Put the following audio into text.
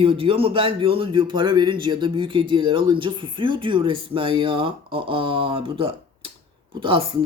Diyor ama ben diyor onu diyor para verince ya da büyük hediyeler alınca susuyor diyor resmen ya. Aa, bu da aslında.